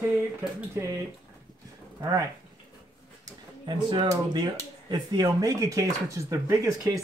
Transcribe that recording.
Tape, cutting the tape. All right. And so it's the Omega case, which is the biggest case.